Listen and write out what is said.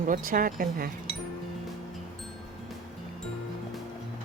รสชาติกันค่ะ